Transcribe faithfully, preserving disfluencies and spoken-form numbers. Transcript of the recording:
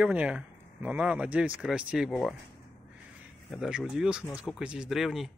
Древняя, но она на девять скоростей была. Я даже удивился, насколько здесь древний.